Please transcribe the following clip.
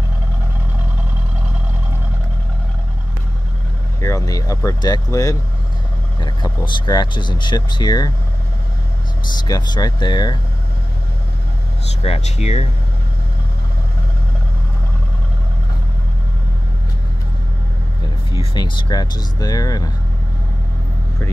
Here on the upper deck lid, got a couple of scratches and chips here. Some scuffs right there. Scratch here. Got a few faint scratches there and a pretty